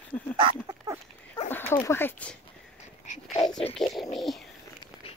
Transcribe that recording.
Oh, what? You guys are getting me.